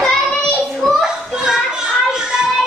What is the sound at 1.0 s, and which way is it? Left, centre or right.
Children playing, centre.